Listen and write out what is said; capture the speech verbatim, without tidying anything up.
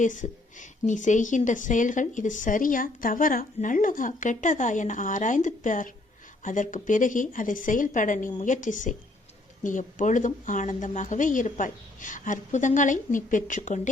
பேசு. நீ செய்கின்ற செயல்கள் இது சரியா தவறா, நல்லதா கெட்டதா என ஆராய்ந்து பார். அதற்கு பிறகே அதை செயல்பட நீ முயற்சி செய். நீ எப்பொழுதும் ஆனந்தமாகவே இருப்பாய். அற்புதங்களை நீ பெற்றுக்கொண்டே.